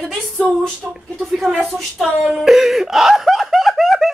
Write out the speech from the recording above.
De susto, que tu fica me assustando.